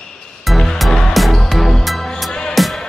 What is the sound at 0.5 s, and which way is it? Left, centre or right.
Music, centre.